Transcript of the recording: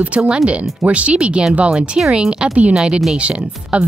To London, where she began volunteering at the United Nations. A